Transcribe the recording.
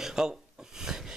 Oh.